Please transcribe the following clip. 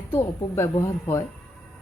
এত অপব্যবহার হয়।